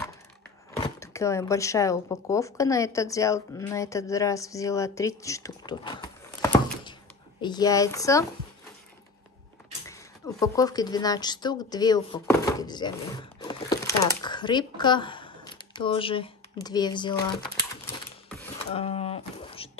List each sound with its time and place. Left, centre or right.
0.8 s a woman's voice: centre
9.8 s a woman's voice: centre
17.2 s typewriter: centre
18.7 s a sound: centre